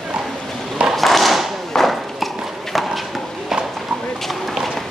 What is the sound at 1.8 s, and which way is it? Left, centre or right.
Clip-clop, centre.